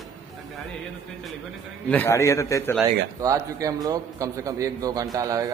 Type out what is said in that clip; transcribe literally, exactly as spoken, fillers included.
गाड़ी है तो तेज चलेगा नहीं करेंगे। गाड़ी है तो तेज चलाएगा। तो आ चुके हम लोग, कम से कम एक दो घंटा लगेगा।